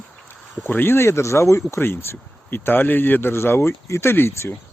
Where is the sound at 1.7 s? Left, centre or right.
Left.